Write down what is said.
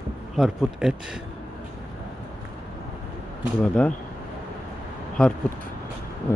Harput et. Burada Harput.